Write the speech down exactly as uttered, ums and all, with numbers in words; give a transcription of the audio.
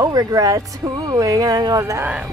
No regrets. Ooh, I love that.